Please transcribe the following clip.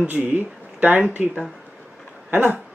Mg tan theta, है ना।